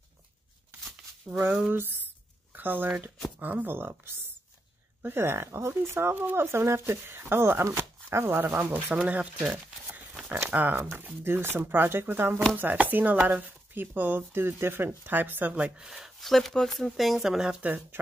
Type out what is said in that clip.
Rose colored envelopes. Look at that. All these envelopes. I'm gonna have to, I have a lot of envelopes. I'm gonna have to do some project with envelopes. I've seen a lot of people do different types of like flip books and things. I'm gonna have to try.